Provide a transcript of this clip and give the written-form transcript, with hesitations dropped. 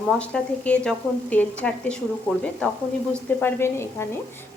মশলা থেকে যখন তেল ছাড়তে শুরু করবে তখনই বুঝতে পারবেন এখানে।